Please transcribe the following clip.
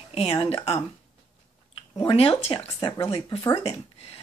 And or nail techs that really prefer them.